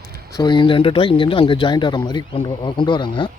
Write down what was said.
So இந்த ரெண்டு track இங்கேருந்து அங்கே ஜாயிண்ட் ஆகிற மாதிரி கொண்டு வராங்க.